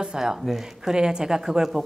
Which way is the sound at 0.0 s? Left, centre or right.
Centre.